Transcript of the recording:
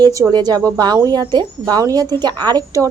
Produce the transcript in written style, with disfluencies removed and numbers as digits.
চলে যাব বাউনিয়াতে। বাউনিয়া থেকে আরেকটা।